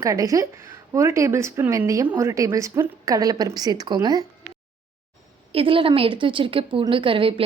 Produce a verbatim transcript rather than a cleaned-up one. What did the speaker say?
கடுகு, ஒரு table spoon வெந்தயம், ஒரு டேபிள் ஸ்பூன் கடலைப்பருப்பு சேர்த்துக்கோங்க. இதில் நம்ம எடுத்து வச்சுருக்க பூண்டு, கருவேப்பிலை.